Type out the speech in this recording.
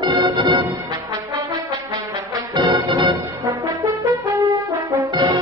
(no speech)